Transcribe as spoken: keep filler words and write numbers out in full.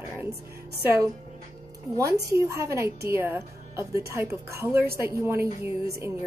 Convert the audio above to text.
Patterns. So once you have an idea of the type of colors that you want to use in your